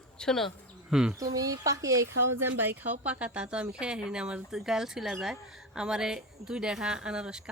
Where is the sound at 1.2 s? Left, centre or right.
Right.